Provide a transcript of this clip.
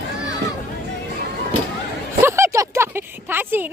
จนจ่อยขาฉีก